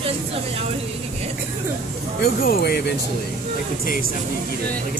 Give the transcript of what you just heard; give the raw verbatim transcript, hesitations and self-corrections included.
Spend seven hours eating it. It'll go away eventually, like the taste after you eat it. Like.